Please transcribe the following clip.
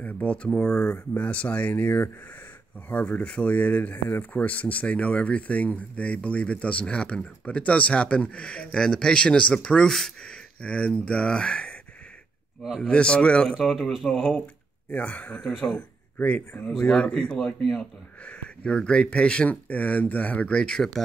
Baltimore, Mass Eye and Ear, Harvard affiliated. And of course, since they know everything, they believe it doesn't happen. But it does happen. And the patient is the proof. And Well, I thought there was no hope. Yeah. But there's hope. Great. And there's a lot of people like me out there. You're a great patient, and have a great trip back.